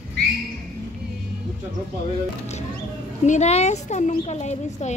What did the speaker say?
Mucha ropa, ve. Mira esta, nunca la he visto allá.